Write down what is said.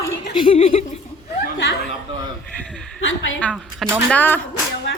นอนรับด้วย หันไป อ้าวขนมเด้อ เดียวว่า